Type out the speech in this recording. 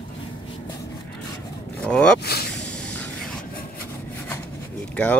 Op. Ikaw.